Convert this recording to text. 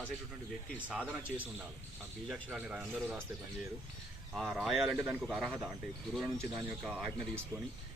రాసేటటువంటి వ్యక్తి సాధన చేసి ఉండాలి. ఆ బీజాక్షరాన్ని అందరూ రాస్తే పనిచేయదు. ఆ రాయాలంటే దానికి ఒక అర్హత, అంటే గురువుల నుంచి దాని యొక్క ఆజ్ఞ తీసుకొని.